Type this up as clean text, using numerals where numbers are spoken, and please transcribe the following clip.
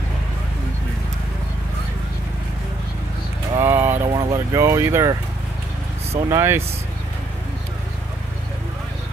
Oh, I don't want to let it go either. So nice.